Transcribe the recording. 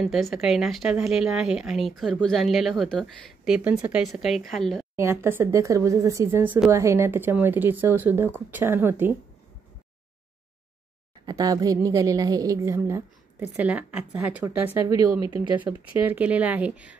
नंतर सकाळी नाश्ता झालेला आहे आणि खरबूज आणलेलं होतं, ते पण सकाळी सकाळी खाल्लं. आणि आता सध्या खरबुजाचा सीझन सुरू आहे ना, त्याच्यामुळे त्याची चवसुद्धा खूप छान होती. आता अभय निघालेला आहे एक्झामला. तर चला, आजचा हा छोटासा व्हिडिओ मी तुमच्यासोबत शेअर केलेला आहे.